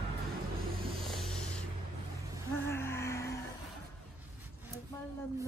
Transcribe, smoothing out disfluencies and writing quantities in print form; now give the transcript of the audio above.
잘 말랐네.